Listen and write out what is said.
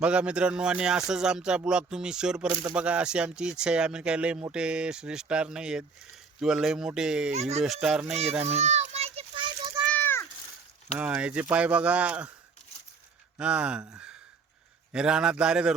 बघा मित्रांनो, आणि असंच आमचा ब्लॉग तुम्ही शेवटपर्यंत बघा, अशी आमची इच्छा आहे. आम्ही काही लय मोठे स्टार नाही आहेत किंवा लय मोठे व्हिडिओ स्टार नाही आहेत आम्ही. हां, याचे पाय बघा. हां, हे रानात दारे धरून.